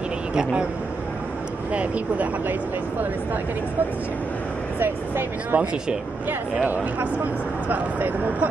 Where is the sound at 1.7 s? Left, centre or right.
Right.